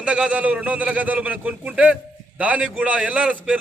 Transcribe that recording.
100 గజాలు 200 గజాలు మనం కొనుక్కుంటే దానికి కూడా ఎల్ఆర్ఎస్ పేరు.